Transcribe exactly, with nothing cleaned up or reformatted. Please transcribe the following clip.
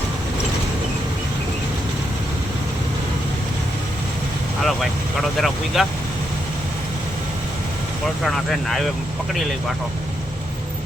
હાલો ભાઈ, કડોદરા પૂગ્યા. પલસાણા થઈને હાઈવે પકડી લઈ પાછો.